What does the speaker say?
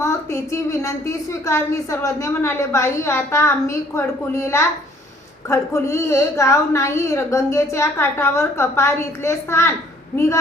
मग तिची विनंती स्वीकारली. सर्वज्ञ म्हणाले, बाई, आता आम्ही खडकुली हे गाव नाही, गंगेच्या काठावर कपारीतले स्थान. निघा.